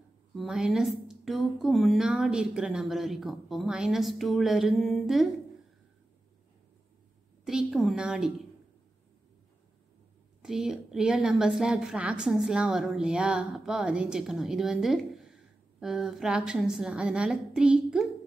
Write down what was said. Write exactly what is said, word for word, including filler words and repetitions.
Minus டூக்கு முன்னாடி இருக்கிற நம்பர் வரைக்கும். இப்போ மைனஸ் டூலேருந்து த்ரீக்கு முன்னாடி, த்ரீ ரியல் நம்பர்ஸில் ஃப்ராக்ஷன்ஸ்லாம் வரும் இல்லையா? அப்போ அதையும் சேர்க்கணும். இது வந்து ஃப்ராக்ஷன்ஸ்லாம், அதனால் த்ரீக்கு.